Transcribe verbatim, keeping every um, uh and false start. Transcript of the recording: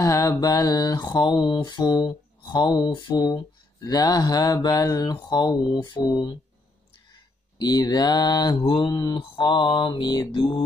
Dhahabal khawfu khawfu dhahabal khawfu idza hum khamidun.